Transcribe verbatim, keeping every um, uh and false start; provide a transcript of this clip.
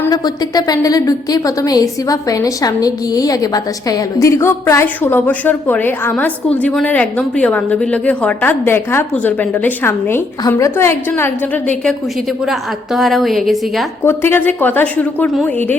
আমরা প্রত্যেকটা প্যান্ডেলে ঢুকেই প্রথমে এসি বা ফ্যানের সামনে গিয়েই আগে বাতাস খাইয়া লই। দীর্ঘ প্রায় ষোলো বছর পরে আমার স্কুল জীবনের একদম প্রিয় বান্ধবীর লগে হঠাৎ দেখা পুজোর প্যান্ডেলের সামনেই। আমরা তো একজন আরেকজনের দেখে খুশিতে পুরো আত্মহারা হয়ে গেছি গা। কোত্থেকে যে কথা শুরু করবো এটাই।